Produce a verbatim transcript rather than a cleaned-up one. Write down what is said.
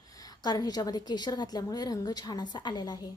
कारण ह्याच्यामध्ये केशर घातल्यामुळे रंग छान असा आलेला आहे.